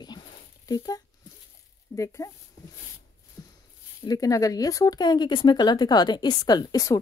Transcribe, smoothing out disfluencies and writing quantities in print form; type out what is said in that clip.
ठीक है, देखें। लेकिन अगर ये सूट कहेंगे कि इसमें कलर दिखा दें, इस सूट।